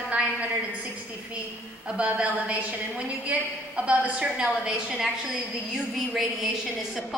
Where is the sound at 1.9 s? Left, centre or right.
Centre.